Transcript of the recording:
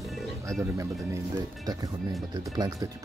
I don't remember the name, the technical name, but the planks that you